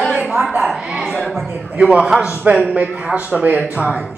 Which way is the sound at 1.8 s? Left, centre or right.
Right.